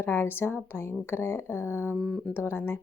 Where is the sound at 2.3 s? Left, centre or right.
Left.